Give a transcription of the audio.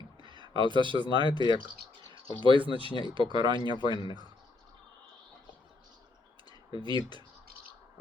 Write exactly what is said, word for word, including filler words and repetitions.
Але це ще, знаєте, як визначення і покарання винних. Від.